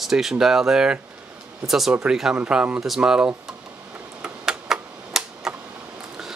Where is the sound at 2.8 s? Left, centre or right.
Centre.